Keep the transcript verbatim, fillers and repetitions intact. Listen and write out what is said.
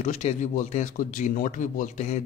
Stage भी बोलते हैं इसको, जी नोट भी बोलते हैं।